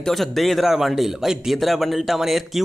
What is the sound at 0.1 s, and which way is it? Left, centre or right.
Speech, centre.